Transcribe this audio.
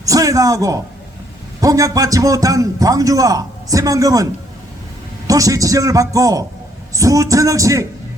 소외당하고 공약받지 못한 광주와 새만금은 도시 지정을 받고 수천억씩.